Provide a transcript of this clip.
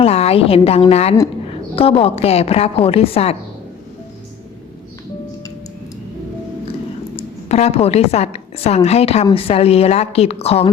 หลายเห็นดังนั้น ก็บอกแก่พระโพธิสัตว์ พระโพธิสัตว์สั่งให้ทำสรีระกิจของ